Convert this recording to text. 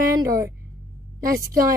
Or nice guy.